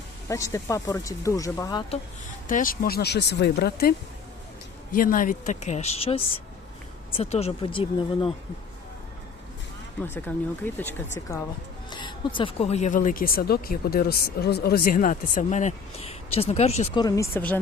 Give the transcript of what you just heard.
Бачите, папороті дуже багато. Теж можна щось вибрати. Є навіть таке щось. Це теж подібне воно. Ось яка в нього квіточка цікава. Ну, це в кого є великий садок, є куди розігнатися. В мене, чесно кажучи, скоро місця вже.